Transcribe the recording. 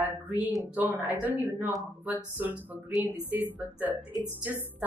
green tone. I don't even know what sort of a green this is, but it's just